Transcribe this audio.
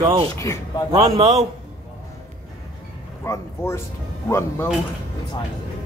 Go. Run, Mo. Run, Forrest. Run, Mo. What time is it?